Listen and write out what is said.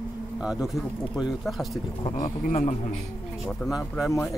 দোষীক উপযুক্ত শাস্তি দিব। ঘটনাটো কিমানমান সময়? ঘটনা প্ৰায় মই।